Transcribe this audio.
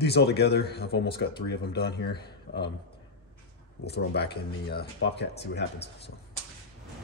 These all together, I've almost got three of them done here. We'll throw them back in the Bobcat and see what happens. So.